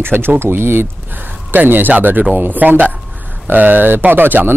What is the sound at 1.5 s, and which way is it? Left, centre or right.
Speech, right.